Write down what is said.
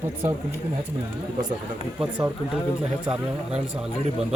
20,000 ಕ್ವಿಂಟಲ್ಗಿಂತ ಹೆಚ್ಚು ಬಂದಿದೆ. 20,000 ಕ್ವಿಂಟಲ್ಗಿಂತ ಹೆಚ್ಚು ಅರೈವಲ್ಸ್ ಆಲ್ರೆಡಿ ಬಂದ.